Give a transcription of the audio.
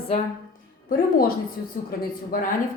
За переможницю цукорницю Баранів.